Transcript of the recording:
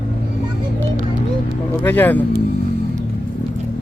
Bakit may mami? Huwag ka dyan.